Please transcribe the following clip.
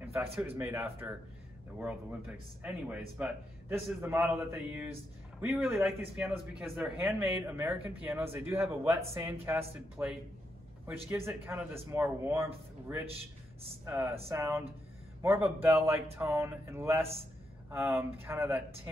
In fact, it was made after the World Olympics anyways, but this is the model that they used. We really like these pianos because they're handmade American pianos. They do have a wet sandcasted plate, which gives it kind of this more warmth, rich sound, more of a bell-like tone and less kind of that